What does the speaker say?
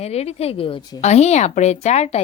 Ready થઈ ગયો છે. અહીં આપણે ચાર.